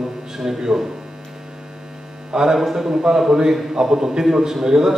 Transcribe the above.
συνεπειών. Άρα, εγώ στέκομαι πάρα πολύ από τον τίτλο της ημερίδας.